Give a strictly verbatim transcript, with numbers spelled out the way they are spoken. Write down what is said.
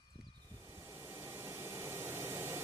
(no speech)